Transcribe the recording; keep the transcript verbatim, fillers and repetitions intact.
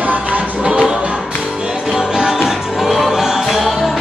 There's no God like Jehovah.